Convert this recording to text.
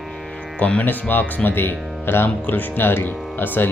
Comments बॉक्समध्ये रामकृष्ण हरी असं.